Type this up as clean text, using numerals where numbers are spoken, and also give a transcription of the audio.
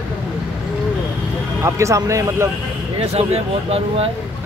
आपके सामने मतलब मेरे सामने बहुत बार हुआ है।